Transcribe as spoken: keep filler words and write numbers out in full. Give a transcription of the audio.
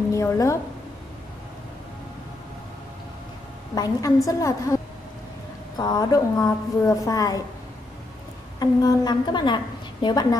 Nhiều lớp. Bánh ăn rất là thơm, có độ ngọt vừa phải, ăn ngon lắm các bạn ạ. Nếu bạn nào